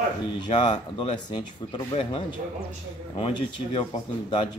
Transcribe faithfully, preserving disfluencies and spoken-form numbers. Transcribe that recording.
E já adolescente fui para Uberlândia, onde tive a oportunidade de